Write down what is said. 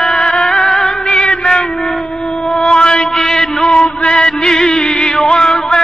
آمنا واجنبني.